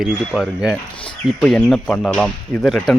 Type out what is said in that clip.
எரியுது பாருங்கள். இப்போ என்ன பண்ணலாம்? இதை ரிட்டன்.